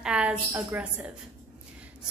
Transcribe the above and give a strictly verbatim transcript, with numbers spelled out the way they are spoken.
As aggressive.